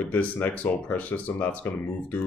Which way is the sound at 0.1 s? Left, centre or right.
Left.